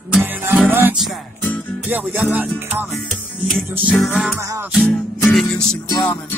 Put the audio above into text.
Me and Albert Einstein. Yeah, we got a lot in common. You just sit around the house eating instant ramen.